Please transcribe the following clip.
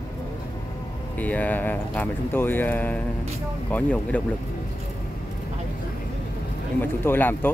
Thì làm cho chúng tôi có nhiều cái động lực. Nhưng mà chúng tôi làm tốt.